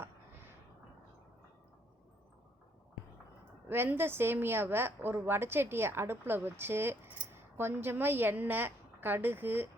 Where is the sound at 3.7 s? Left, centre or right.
Right.